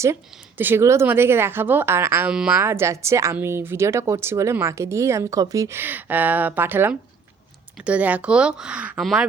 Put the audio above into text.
তো সেগুলো তোমাদেরকে দেখাবো। আর মা যাচ্ছে, আমি ভিডিওটা করছি বলে মাকে দিয়েই আমি কপি পাঠালাম। তো দেখো আমার।